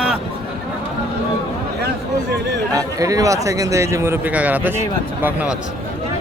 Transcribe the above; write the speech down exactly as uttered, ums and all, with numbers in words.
আর এটির বাচ্চা কিন্তু এই যে মুরব্বী কাকার হাতে বকনা বাচ্চা।